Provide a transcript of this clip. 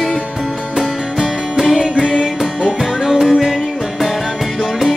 Green green 丘の上にはなら緑。